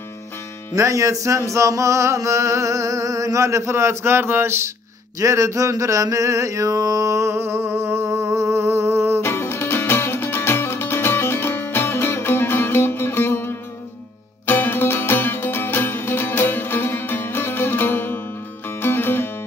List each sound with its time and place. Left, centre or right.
0.7 s music: right
5.2 s a sound: right
9.2 s music: left